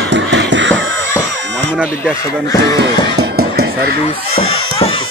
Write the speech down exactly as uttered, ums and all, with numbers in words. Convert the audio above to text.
नमुना विद्या सदनको सर्भिस।